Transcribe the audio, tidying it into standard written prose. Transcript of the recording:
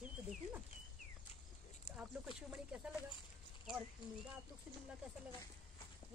तो देखूँ ना। तो आप लोग को शिवमणि कैसा लगा और मेरा आप लोग से मिलना कैसा लगा?